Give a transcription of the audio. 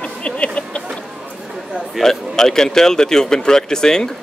I can tell that you've been practicing.